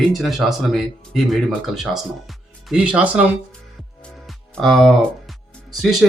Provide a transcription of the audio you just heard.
వేయించిన శాసనమే ఈ మేడిమల్కల్ శాసనం. ఈ శాసనం శ్రీశైలం.